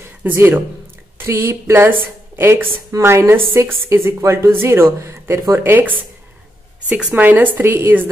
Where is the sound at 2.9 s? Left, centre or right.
Right.